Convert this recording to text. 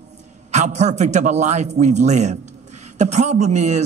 How perfect of a life we've lived. The problem is,